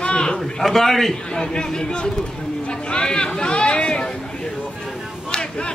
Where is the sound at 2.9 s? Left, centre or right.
Left.